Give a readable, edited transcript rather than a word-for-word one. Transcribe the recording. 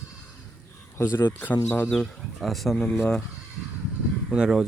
হজরত খান বাহাদুর আহসানুল্লাহ ওনার।